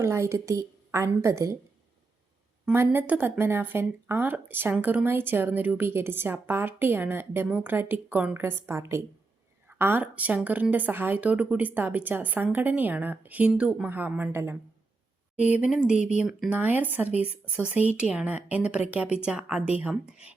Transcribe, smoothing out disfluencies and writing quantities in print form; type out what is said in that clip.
1950-ൽ Mannath Padmanabhan R. ശങ്കറുമായി ചേർന്ന് രൂപീകരിച്ച പാർട്ടിയാണ് ഡെമോക്രാറ്റിക് കോൺഗ്രസ് പാർട്ടി. ആർ. ശങ്കറിന്റെ സഹായത്തോടുകൂടി സ്ഥാപിച്ച സംഘടനയാണ് ഹിന്ദു മഹാമണ്ഡലം. ദേവനും ദേവിയും നായർ സർവീസ് സൊസൈറ്റിയാണ് എന്ന് പ്രഖ്യാപിച്ച അദ്ദേഹം.